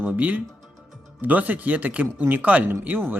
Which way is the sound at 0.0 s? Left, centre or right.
Right.